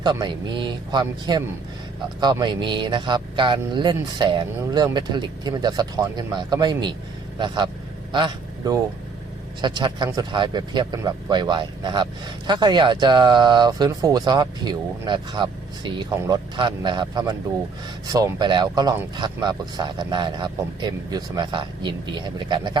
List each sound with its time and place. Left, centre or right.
0.0 s speech: centre